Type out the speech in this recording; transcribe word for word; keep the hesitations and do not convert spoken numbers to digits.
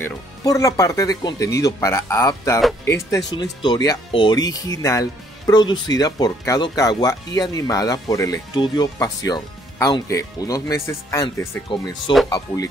Por la parte de contenido para adaptar, esta es una historia original producida por Kadokawa y animada por el estudio Pasión. Aunque unos meses antes se comenzó a publicar